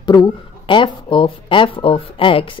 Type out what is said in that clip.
Prove f of f of x.